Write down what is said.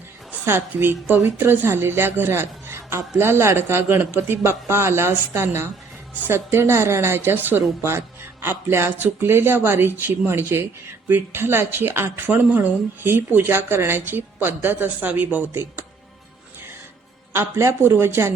सात्विक पवित्र झालेल्या घरात आपला लाडका गणपती बाप्पा आला असताना सत्यनारायणाच्या स्वरूपात आपल्या चुकलेल्या वारीची म्हणजे विठ्ठलाची आठवण म्हणून ही पूजा करण्याची पद्धत असावी बहुतेक. आपल्या पूर्वजांनी.